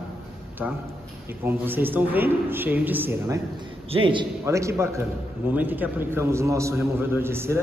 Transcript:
Tá? E como vocês estão vendo, cheio de cera, né? Gente, olha que bacana. No momento em que aplicamos o nosso removedor de cera,